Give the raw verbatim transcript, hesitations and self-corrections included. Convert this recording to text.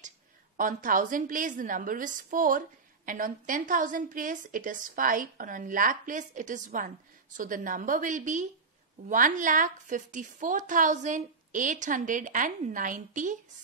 On thousand place the number is four, and on ten thousand place it is five, and on lakh place it is one. So the number will be one lakh fifty-four thousand eight hundred ninety.